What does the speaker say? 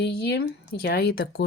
Я її також.